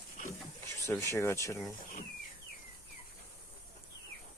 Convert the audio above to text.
Kimse bir şey kaçırmıyor.